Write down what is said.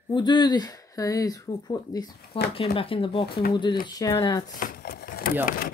We'll do this. So we'll put this Clark Kent back in the box and we'll do the shout outs. Yeah.